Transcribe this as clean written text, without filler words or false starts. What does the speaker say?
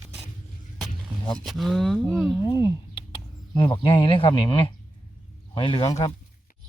นี่ครับ โอ้ย มือบักใหญ่เลยครับนี่มึงนี่ หอยเหลืองครับ